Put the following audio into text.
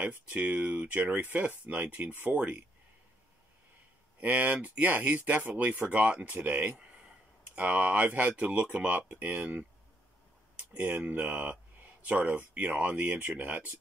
To January 5th, 1940. And yeah, he's definitely forgotten today. I've had to look him up in sort of, you know, on the internet.